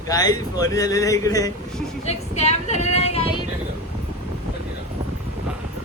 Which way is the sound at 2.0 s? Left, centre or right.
Left.